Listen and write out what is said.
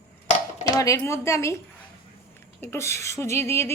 এবার এর মধ্যে আমি একটু সুজি দিয়ে।